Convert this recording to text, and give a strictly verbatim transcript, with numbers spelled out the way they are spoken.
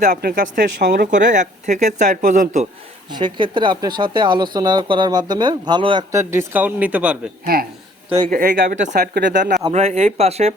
আপনার কাছ থেকে সংগ্রহ করে এক থেকে চার পর্যন্ত, সেক্ষেত্রে আপনার সাথে আলোচনা করার মাধ্যমে ভালো একটা ডিসকাউন্ট নিতে পারবে। হ্যাঁ। তো এই- এই গাভিটা সাইড করে দেন। আমরা এই পাশে।